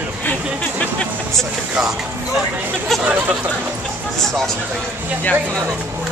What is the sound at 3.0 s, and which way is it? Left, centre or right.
Speech, right.